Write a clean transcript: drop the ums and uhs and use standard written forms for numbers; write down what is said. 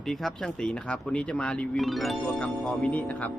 ดีครับช่างตีนะครับวันนี้จะมารีวิวงานตัวกำคอมินินะครับ